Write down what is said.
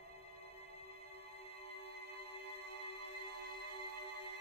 (no speech)